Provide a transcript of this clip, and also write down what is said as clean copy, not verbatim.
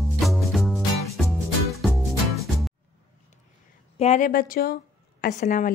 प्यारे बच्चों, अस्सलाम।